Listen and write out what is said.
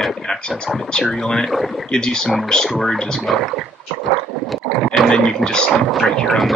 Access the material in it. Gives you some more storage as well. And then you can just sleep right here on